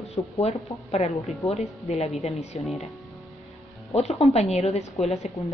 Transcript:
Su cuerpo para los rigores de la vida misionera. Otro compañero de escuela secundaria.